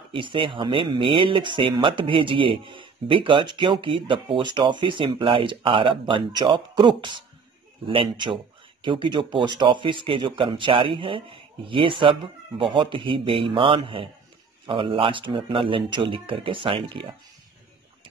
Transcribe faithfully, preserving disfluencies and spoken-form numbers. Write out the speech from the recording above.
इसे हमें मेल से मत भेजिए, because क्योंकि the post office employees are a bunch of crooks. Lencho, क्योंकि जो पोस्ट ऑफिस के जो कर्मचारी हैं ये सब बहुत ही बेईमान हैं। और लास्ट में अपना लेंचो लिख करके साइन किया।